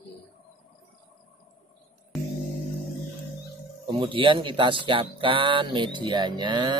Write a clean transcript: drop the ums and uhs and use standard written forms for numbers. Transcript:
Kemudian kita siapkan medianya.